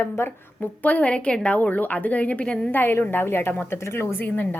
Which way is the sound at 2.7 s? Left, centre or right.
Left.